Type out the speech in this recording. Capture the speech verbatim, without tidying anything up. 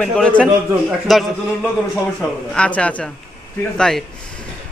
করেছেন। দশজন, একশো দশ জনের লোক কোনো সমস্যা হবে না। আচ্ছা আচ্ছা, ঠিক আছে। তাই।